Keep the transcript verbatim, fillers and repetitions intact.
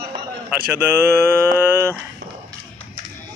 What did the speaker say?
Arshad.